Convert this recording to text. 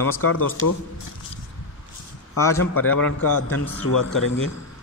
नमस्कार दोस्तों, आज हम पर्यावरण का अध्ययन शुरुआत करेंगे।